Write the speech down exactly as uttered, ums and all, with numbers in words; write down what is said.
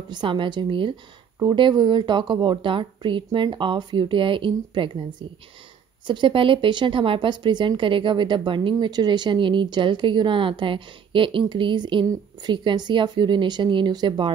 Samia Jameel. Today we will talk about the treatment of U T I in pregnancy. सबसे पहले patient हमारे पास present करेगा with the burning micturition, यानी जल के urine आता है, या increase in frequency of urination, यानी उसे बार।